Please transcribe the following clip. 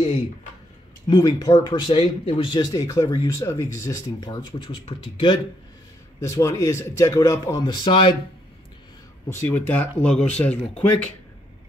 A moving part per se. It was just a clever use of existing parts, which was pretty good. This one is decoed up on the side. We'll see what that logo says real quick.